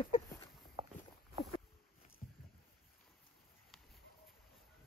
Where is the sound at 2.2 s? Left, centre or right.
Left.